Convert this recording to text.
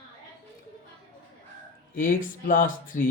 X plus three.